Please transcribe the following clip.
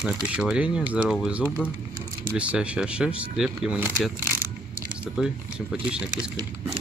Пищеварение, здоровые зубы, блестящая шерсть, крепкий иммунитет. С такой симпатичной киской.